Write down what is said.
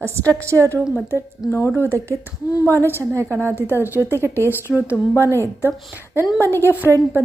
Structure ಮತ್ತು ನೋಡುವುದಕ್ಕೆ ತುಂಬಾ ಚೆನ್ನಾಗಿ ಕಾಣತ್ತಿತ್ತು. ಅದ್ರ ಜೊತೆಗೆ ಟೇಸ್ಟು ತುಂಬಾ ಇತ್ತು. ನನ್ನ ಮನೆಗೆ ಫ್ರೆಂಡ್ ಬಂದು.